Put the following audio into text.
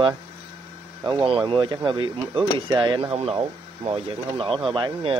Nó quăng ngoài mưa chắc nó bị ướt đi xề nó không nổ, mồi dựng nó không nổ thôi bán.